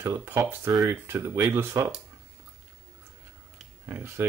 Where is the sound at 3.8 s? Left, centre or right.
Right.